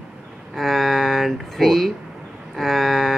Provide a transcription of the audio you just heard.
and 3 and.